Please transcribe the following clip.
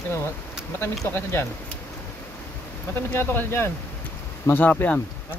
Tingnan mo, matamis to kaysa dyan. Matamis nga to kaysa dyan. Masarap yan.